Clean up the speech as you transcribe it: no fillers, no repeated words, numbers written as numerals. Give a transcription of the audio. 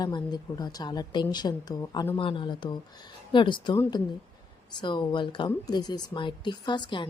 మంది కూడా చాలా టెన్షన్తో, అనుమానాలతో గడుస్తూ ఉంటుంది. So welcome, this is my TIFFA scan.